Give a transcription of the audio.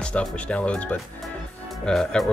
stuff, which downloads, but or